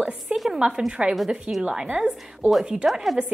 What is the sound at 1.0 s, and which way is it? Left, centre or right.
A woman's voice, right.